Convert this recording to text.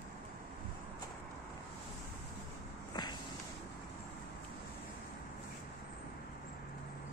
(no speech)